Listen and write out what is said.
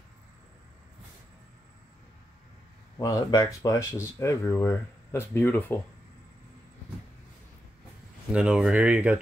Wow, that backsplash is everywhere. That's beautiful. And then over here you got